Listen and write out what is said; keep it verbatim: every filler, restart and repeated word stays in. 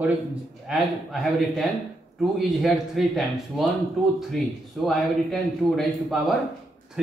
For as I have written two is here three times, one, two, three. So I have written two raised to power.